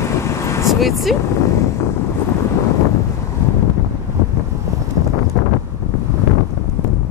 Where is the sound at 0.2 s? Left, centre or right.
Left.